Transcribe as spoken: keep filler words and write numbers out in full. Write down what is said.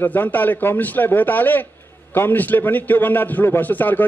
जनताले कम्युनिस्टलाई भोट हाले, कम्युनिस्टले पनि त्योभन्दा ठुलो भ्रष्टाचार गरे।